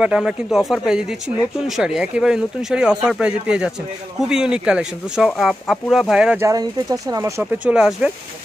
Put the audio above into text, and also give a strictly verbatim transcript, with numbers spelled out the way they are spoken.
But আমরা কিন্তু offer প্রাইজে দিচ্ছি নতুন শাড়ি, একেবারে নতুন শাড়ি অফার প্রাইজে পেয়ে যাচ্ছেন। খুবই ইউনিক কালেকশন। তো সব আপুরা ভাইয়েরা যারা নিতে চাচ্ছেন আমার শপে চলে আসবেন।